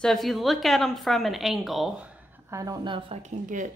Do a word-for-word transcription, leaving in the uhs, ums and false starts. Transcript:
So if you look at them from an angle, I don't know if I can get